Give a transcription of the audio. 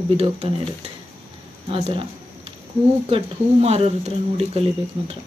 ಬಿದ್ದೋಗ್ತಾನೆ ಇರುತ್ತೆ. ಆ ಥರ ಹೂ ಮಾರೋರ ಹತ್ರ ನೋಡಿ ಕಲಿಬೇಕು ಮಾತ್ರ.